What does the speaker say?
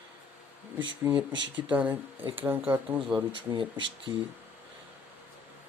3072 tane ekran kartımız var. 3070 Ti.